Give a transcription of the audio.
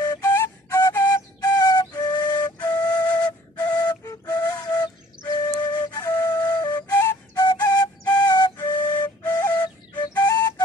(no speech)